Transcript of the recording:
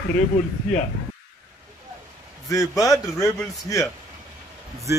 Rebels here. The bad rebels here. The